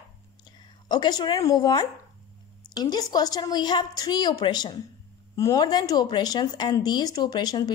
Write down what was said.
Okay student, move on. In this question we have three operations, more than two operations, and these two operations